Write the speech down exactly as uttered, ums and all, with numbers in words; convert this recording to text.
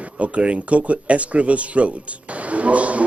Okerenkoko Escrivas Road. We must.